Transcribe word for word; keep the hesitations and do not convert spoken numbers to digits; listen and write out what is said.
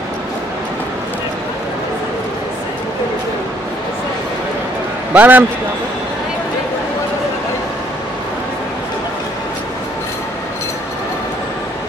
Bye ma'am.